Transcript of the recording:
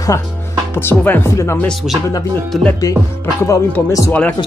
Ha! Potrzebowałem chwilę namysłu, żeby nawinąć to lepiej. Brakowało mi pomysłu, ale jakoś.